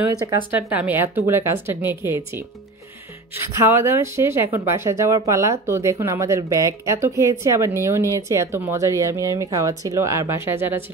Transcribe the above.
হয়েছে কাস্টার্ডটা, আমি এতগুলো কাস্টার্ড নিয়ে খেয়েছি। খাওয়া দাওয়া শেষ, এখন বাসায় যাওয়ার পালা। তো দেখুন আমাদের ব্যাগ, এত খেয়েছি আবার নিয়েও নিয়েছি, এত মজার ইয়ামি ইয়ামি খাওয়া ছিল। আর বাসায় যারা ছিল।